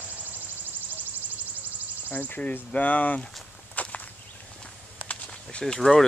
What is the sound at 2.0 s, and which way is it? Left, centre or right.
Cricket, left.